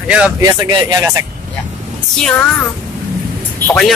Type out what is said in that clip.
Ya, ya, ya, gasek. Ya. Siap. Pokoknya.